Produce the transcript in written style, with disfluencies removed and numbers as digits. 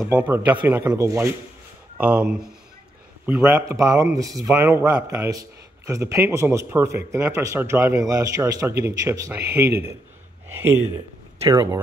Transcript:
The bumper, I'm definitely not going to go white. We wrapped the bottom. This is vinyl wrap, guys, because the paint was almost perfect. Then after I started driving it last year, I started getting chips, and I hated it. Hated it. Terrible.